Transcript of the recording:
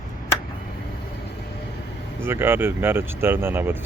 Zegary w miarę czytelne nawet w